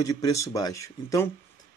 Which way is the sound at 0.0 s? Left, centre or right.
Centre.